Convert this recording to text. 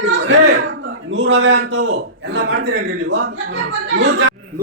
ಏ, ನೂರವೇ ಅಂತವು ಎಲ್ಲ ಮಾಡ್ತೀರೇನ್ರಿ ನೀವು? 100 ಜನ.